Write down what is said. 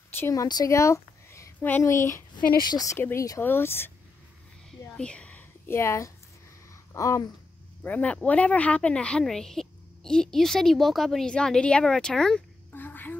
2 months ago when we finished the Skibidi toilets. Yeah. Yeah. Whatever happened to Henry? You said he woke up and he's gone. Did he ever return? I